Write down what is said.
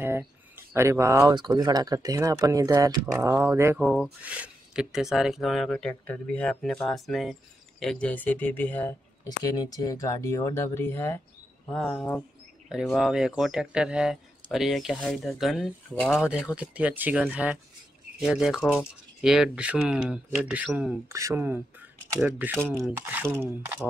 है। अरे वाह, इसको भी खड़ा करते हैं ना अपन इधर। वाह देखो कितने सारे खिलौने के ट्रैक्टर भी है अपने पास में, एक जेसीबी भी है, इसके नीचे एक गाड़ी और दब रही है। वाह, अरे वाह, एक और ट्रैक्टर है। और ये क्या है इधर, गन। वाह देखो कितनी अच्छी गन है। ये देखो, ये डिशुम, ये डिशुम डिशुम, ये डिशुम डिशुम।